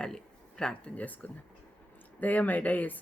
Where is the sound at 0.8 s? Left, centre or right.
Left.